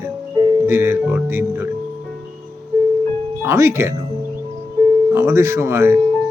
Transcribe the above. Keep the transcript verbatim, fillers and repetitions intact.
দিনের পর দিন ধরে। আমি কেন, আমাদের সময়।